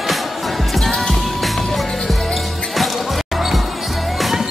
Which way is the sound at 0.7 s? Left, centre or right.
Centre.